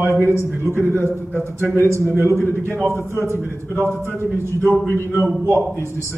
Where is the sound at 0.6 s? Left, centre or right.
Left.